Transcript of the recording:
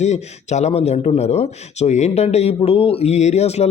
చాలామంది అంటున్నారు. సో ఏంటంటే ఇప్పుడు ఈ ఏరియాస్లలో.